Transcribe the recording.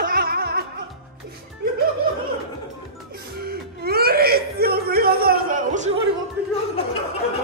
無理っすよ、すいません、おしぼり持ってきました。